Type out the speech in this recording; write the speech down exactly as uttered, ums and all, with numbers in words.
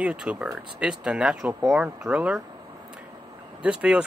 YouTubers. It's the Natural Born Thriller. This video is